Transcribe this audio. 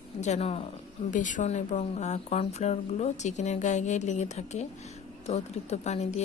যেন বেসন এবং কর্নফ্লাওয়ারগুলো চিকেনের গায়ে গায়ে লেগে থাকে। তো অতিরিক্ত পানি দিয়ে।